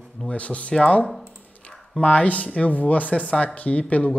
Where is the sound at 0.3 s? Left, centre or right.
Left.